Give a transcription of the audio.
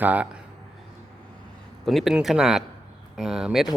ค้า ตัวนี้เป็นขนาด เมตร